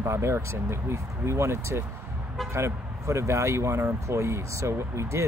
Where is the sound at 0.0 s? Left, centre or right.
Right.